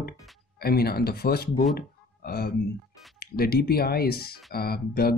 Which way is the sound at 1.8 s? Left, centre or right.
Left.